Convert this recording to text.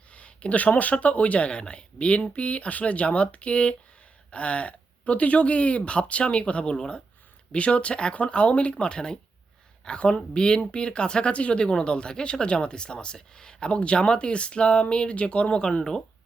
কিন্তু সমস্যাটা ওই জায়গায় নাই। বিএনপি আসলে জামাতকে প্রতিযোগী ভাবছে আমি কথা বলবো না। বিষয় হচ্ছে এখন আওয়ামী লীগ মাঠে নাই, এখন বিএনপির কাছাকাছি যদি কোনো দল থাকে সেটা জামাত ইসলাম আছে। এবং জামাত ইসলামের যে কর্মকাণ্ড,